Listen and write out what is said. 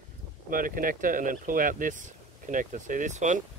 Motor connector, and then pull out this connector. See this one?